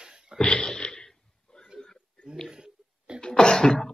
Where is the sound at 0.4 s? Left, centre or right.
Left.